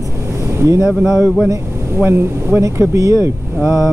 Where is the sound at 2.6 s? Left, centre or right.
Right.